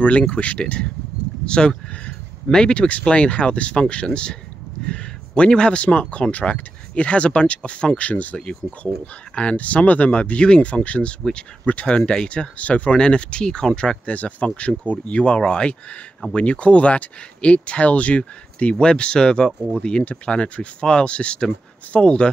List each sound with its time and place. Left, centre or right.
0.3 s speech: left
11.9 s speech: centre
12.3 s speech: left
14.0 s speech: left